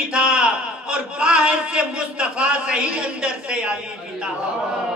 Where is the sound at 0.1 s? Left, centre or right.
Centre.